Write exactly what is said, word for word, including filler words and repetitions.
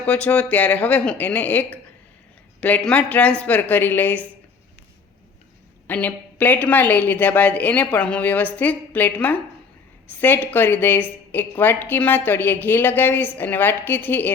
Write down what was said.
શકો છો. ત્યારે હવે હું એને એક પ્લેટમાં ટ્રાન્સફર કરી લઈશ અને પ્લેટમાં લઈ લીધા બાદ એને પણ હું વ્યવસ્થિત પ્લેટમાં સેટ કરી દઈશ. એક વાટકીમાં તળિયે ઘી લગાવીશ અને વાટકીથી.